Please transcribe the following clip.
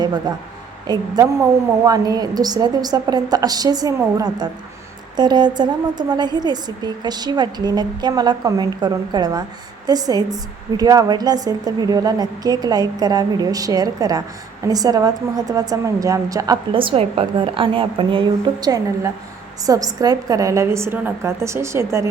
बघा, एकदम मऊ मऊ आणि दुसऱ्या दिवसापर्यंत असेच हे मऊ राहतात. तर चला मग, तुम्हाला ही रेसिपी कशी वाटली नक्की मला कमेंट करून कळवा. तसेच व्हिडिओ आवडला असेल तर व्हिडिओला नक्की एक लाईक करा, व्हिडिओ शेअर करा आणि सर्वात महत्त्वाचं म्हणजे आमच्या आपलं स्वयंपाकघर आणि आपण या यूट्यूब चॅनलला सबस्क्राईब करायला विसरू नका. तसेच शेजारी.